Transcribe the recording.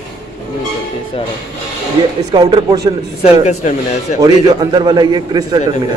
ये सारा। ये इसका outer portion sulcus terminalis है। और ये जो अंदर वाला ये क्रिस्टा टर्मिनलिस।